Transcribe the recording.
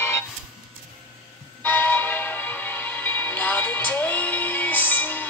Now the days seem.